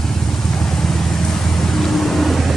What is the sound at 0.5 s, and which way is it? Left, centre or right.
Vehicle, centre.